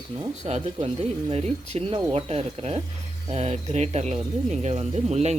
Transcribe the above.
So அதுக்கு வந்து இந்த மாதிரி சின்ன ஓட்டை இருக்கிற கிரேட்டரில் வந்து நீங்கள் வந்து முள்ளங்கி.